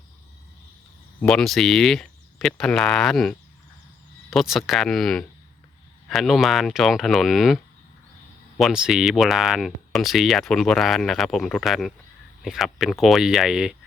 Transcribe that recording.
บอนสีเพชรพันล้าน ทศกัณฐ์ หนุมานจองถนน บอนสีโบราณบอนสีหยาดฝนโบราณนะครับ ผมทุกท่าน นี่ครับเป็นโกใหญ่